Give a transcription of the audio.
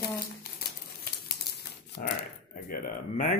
All right, I got a